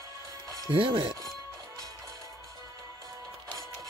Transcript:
Damn it.